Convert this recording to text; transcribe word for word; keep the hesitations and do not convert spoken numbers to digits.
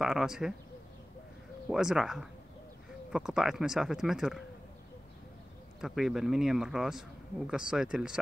راسها وأزرعها. فقطعت مسافة متر تقريبا من يم الراس وقصيت.